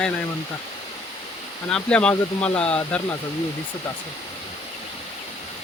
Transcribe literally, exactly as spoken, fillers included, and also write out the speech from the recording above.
नाही नाही म्हणता. आणि आपल्या मागं तुम्हाला धरणाचा व्ह्यू दिसत असेल.